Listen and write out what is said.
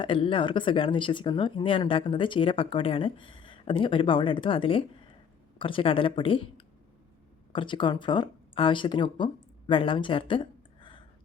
എല്ലാവർക്കും സുഖമാണെന്ന് വിശ്വസിക്കുന്നു. ഇന്ന് ഞാൻ ഉണ്ടാക്കുന്നത് ചീര പക്കോടയാണ്. അതിന് ഒരു ബൗളെടുത്തു. അതിൽ കുറച്ച് കടലപ്പൊടി, കുറച്ച് കോൺഫ്ലോർ, ആവശ്യത്തിന് ഉപ്പും വെള്ളവും ചേർത്ത്.